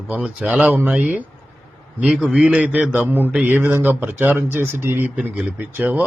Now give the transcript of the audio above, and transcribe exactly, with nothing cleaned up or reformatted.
పనులు చాలా ఉన్నాయి. నీకు వీలైతే, దమ్ముంటే ఏ విధంగా ప్రచారం చేసి టీడీపీని గెలిపించావో.